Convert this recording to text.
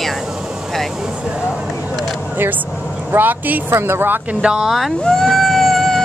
Okay. Here's Rocky from the Rockin' Don.